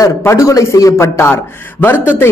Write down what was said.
படுகொலை செய்யப்பட்டார். வருத்தத்தை.